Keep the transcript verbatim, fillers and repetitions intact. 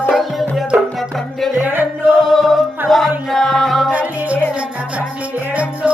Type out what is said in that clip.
తల్లి లేదన్న తండ్రి లేడన్నో. తల్లి లేదన్న తండ్రి లేడన్నో.